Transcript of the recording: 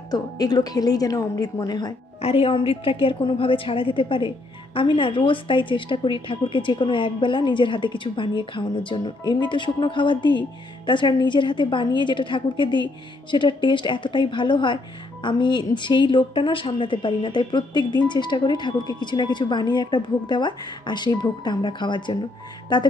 তো এগুলো খেলেই যেন অমৃত মনে হয়। আর এই অমৃতটা কি আর কোনোভাবে ছাড়া যেতে পারে? আমি না রোজ তাই চেষ্টা করি ঠাকুরকে যে কোনো একবেলা নিজের হাতে কিছু বানিয়ে খাওয়ানোর জন্য। এমনি তো শুকনো খাবার দিই, তাছাড়া নিজের হাতে বানিয়ে যেটা ঠাকুরকে দিই সেটার টেস্ট এতটাই ভালো হয়, আমি সেই লোভটা না সামলাতে পারি না। তাই প্রত্যেক দিন চেষ্টা করি ঠাকুরকে কিছু না কিছু বানিয়ে একটা ভোগ দেওয়া, আর সেই ভোগটা আমরা খাওয়ার জন্য। তাতে।